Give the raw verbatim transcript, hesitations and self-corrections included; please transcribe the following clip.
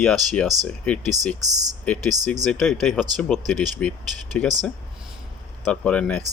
ছিয়াশি আছে, eighty six, eighty six যেটা, এটাই হচ্ছে বত্রিশ বিট, ঠিক আছে। তারপরে নেক্সট।